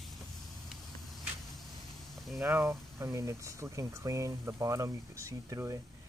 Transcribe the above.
Now, I mean, it's looking clean. The bottom, you can see through it.